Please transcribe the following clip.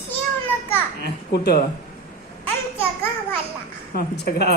येऊ नका. कुठं? आमच्या गावाला. आमच्या गावात.